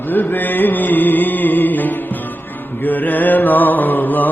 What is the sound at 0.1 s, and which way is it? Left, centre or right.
Music, left.